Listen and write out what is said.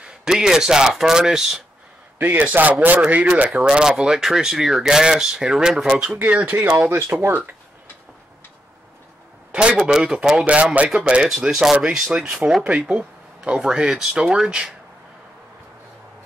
DSI furnace, DSI water heater that can run off electricity or gas. And remember, folks, we guarantee all this to work. Table booth will fold down, make a bed, so this RV sleeps 4 people. Overhead storage.